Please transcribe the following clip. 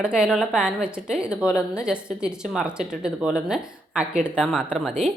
നിങ്ങളുടെ കയ്യിലുള്ള പാൻ വെച്ചിട്ട് ഇതുപോലെ ഒന്ന് ജസ്റ്റ് തിരിച്ച് മറിച്ചിട്ടിട്ട് ഇതുപോലെ ഒന്ന് ആക്കിയെടുത്താൽ മാത്രം മതി.